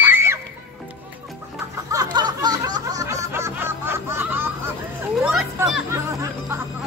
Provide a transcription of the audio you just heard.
What?